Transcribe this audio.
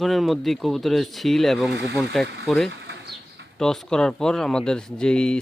মধ্যেই কবুতরের ছিল এবং গোপন ট্যাগ করে টস করার পর আমাদের যেই